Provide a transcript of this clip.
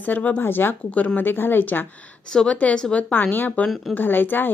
सर्व भाज्या कुकरमध्ये घालायच्या, सोबत त्यासोबत पाणी आपण घालायचं आहे.